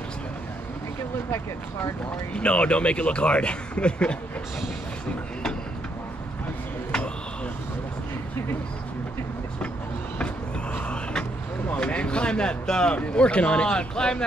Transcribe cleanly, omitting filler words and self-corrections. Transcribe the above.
Make it look like it's hard for you. No, don't make it look hard. Come on, man, climb that thumb. Working on it. Climb that.